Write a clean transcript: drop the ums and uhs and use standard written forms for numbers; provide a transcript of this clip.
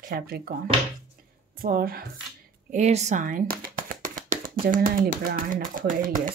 Capricorn. For air sign, Gemini, Libra and Aquarius.